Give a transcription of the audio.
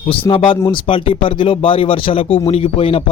Husnabad municipality పరిధిలో భారీ వర్షాలకు మునిగిపోయిన.